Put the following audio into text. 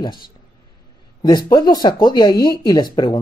Después los sacó de ahí y les preguntó.